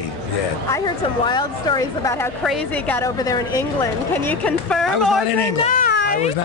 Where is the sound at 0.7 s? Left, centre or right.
Centre.